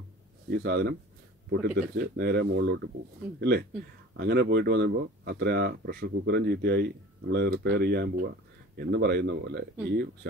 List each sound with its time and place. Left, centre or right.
0.5 s speech: right